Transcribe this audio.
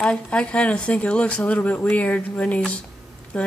I kind of think it looks a little bit weird when he's